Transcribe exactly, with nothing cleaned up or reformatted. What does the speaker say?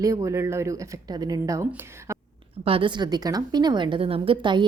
പോലുള്ള ഒരു എഫക്റ്റ് അതിനുണ്ടാവും. അപ്പോൾ അത് ശ്രദ്ധിക്കണം. പിന്നെ വേണ്ടത് നമുക്ക് തൈ.